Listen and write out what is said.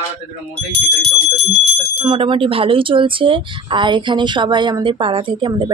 মোটামুটি ভালোই চলছে। আর এখানে সবাই আমাদের পাড়া থেকে আমাদের।